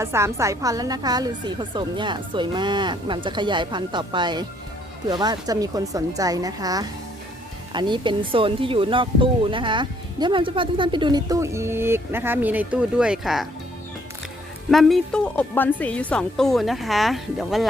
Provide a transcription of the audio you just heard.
สามสายพันธุ์แล้วนะคะฤาษีผสมเนี่ยสวยมากมันจะขยายพันธุ์ต่อไป เผื่อว่าจะมีคนสนใจนะคะ อันนี้เป็นโซนที่อยู่นอกตู้นะคะ เดี๋ยวมันจะพาทุกท่านไปดูในตู้อีกนะคะ มีในตู้ด้วยค่ะ มันมีตู้อบบอนสีอยู่2ตู้นะคะ เดี๋ยววันห